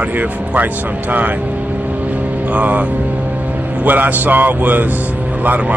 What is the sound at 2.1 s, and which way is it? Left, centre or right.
Music, right.